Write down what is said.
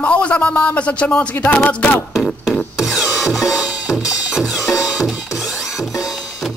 Always on my mind, Mr. Chimolensky time. Let's go.